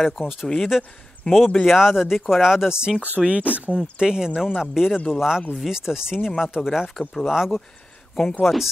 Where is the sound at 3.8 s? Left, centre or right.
Centre.